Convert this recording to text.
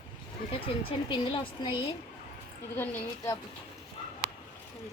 ఇంకా చిన్న చిన్న పిందులు వస్తున్నాయి. ఇదిగోండి ఈ టబ్.